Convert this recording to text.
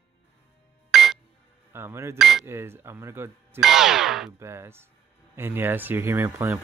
I'm gonna do is I'm gonna go do what I can do best. And yes, you hear me playing.